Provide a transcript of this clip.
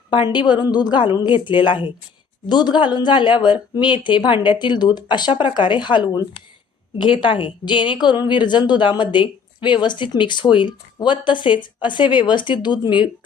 भांडी भरून दूध घालून घेतलेलं आहे. दूध घालून झाल्यावर मी येथे भांड्यातील दूध अशा प्रकारे हलवून घेत आहे, जेणेकरून विरजण दुधामध्ये व्यवस्थित मिक्स होईल व तसेच असे व्यवस्थित दूध मिक्स.